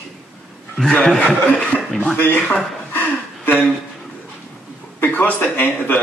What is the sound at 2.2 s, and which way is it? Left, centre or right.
Speech, left.